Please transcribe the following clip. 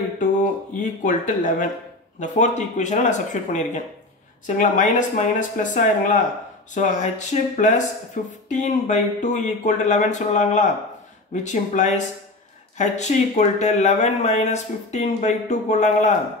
2 equal to 11. இந்த fourth ஈக்குவேஷனை நான் சப்ஸ்டியூட் பண்ணியிருக்கேன், சரிங்களா? Minus minus plus ஆயிருங்களா? So h plus 15 by 2 equal to 11 சொல்லலாங்களா? Which implies h equal to 11 minus 15 by 2 போடலாங்களா?